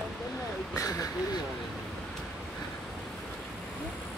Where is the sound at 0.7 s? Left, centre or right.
Left.